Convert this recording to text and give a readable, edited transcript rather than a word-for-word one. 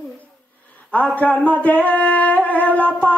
Akana ma Devla.